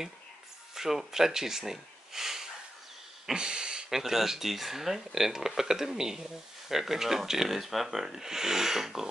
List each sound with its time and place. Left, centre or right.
0.7 s speech: centre
3.9 s speech: centre